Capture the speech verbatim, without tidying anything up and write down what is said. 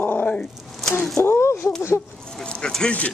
Take it.